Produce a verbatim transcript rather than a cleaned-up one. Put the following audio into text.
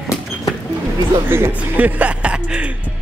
This is a big ass.